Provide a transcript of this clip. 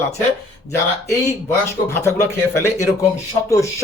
আছে যারা এই বয়স্ক ভাতাগুলো খেয়ে ফেলে। এরকম শত।